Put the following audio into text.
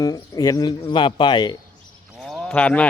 เห็นมาป้ายผ่านมา